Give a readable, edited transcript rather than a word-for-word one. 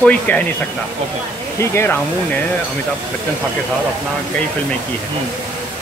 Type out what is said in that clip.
कोई कह नहीं सकता। ठीक है, रामू ने अमिताभ बच्चन साहब के साथ अपना कई फिल्में की हैं।